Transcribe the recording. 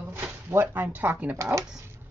What I'm talking about.